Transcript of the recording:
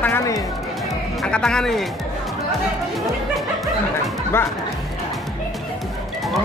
Tangan nih. Angkat tangan nih. Mbak.